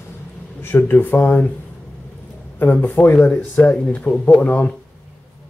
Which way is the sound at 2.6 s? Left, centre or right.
Left.